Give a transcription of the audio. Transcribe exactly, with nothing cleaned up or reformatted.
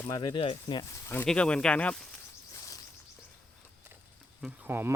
มาเรื่อยๆเนี่ยฝั่งนี้ก็เหมือนกันครับ หอม